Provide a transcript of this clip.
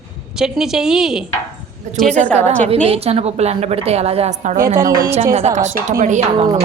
చట్నీ చెయ్యి. చూసారు కదా, అవి వేరుశనగ పప్పులు ఎండబెడితే ఎలా చేస్తున్నాడో. నిన్న ఏ తల్లి, వచ్చాం కదా చేసావా చట్నీ కష్టపడి. నువ్వు?